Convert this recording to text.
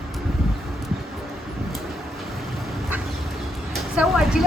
सौ आजीला.